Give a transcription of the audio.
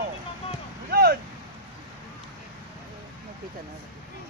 No pita nada.